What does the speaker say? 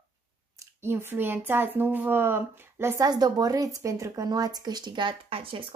influențați, nu vă lăsați doborâți pentru că nu ați câștigat acest